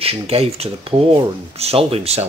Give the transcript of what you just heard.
And gave to the poor and sold himself.